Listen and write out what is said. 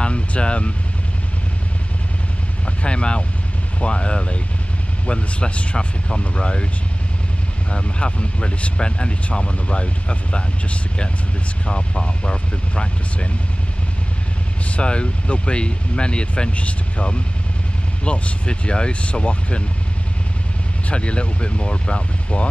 And I came out quite early when there's less traffic on the road. Haven't really spent any time on the road other than just to get to this car park where I've been practicing. So there'll be many adventures to come, lots of videos so I can tell you a little bit more about the quad.